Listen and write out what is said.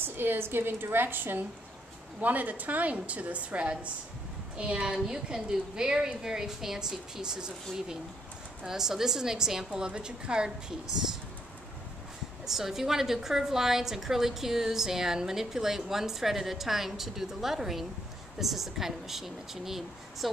Is giving direction one at a time to the threads, and you can do very, very fancy pieces of weaving. So this is an example of a jacquard piece. So if you want to do curved lines and curlicues and manipulate one thread at a time to do the lettering, this is the kind of machine that you need. So.